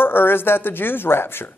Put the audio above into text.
Or is that the Jews' rapture?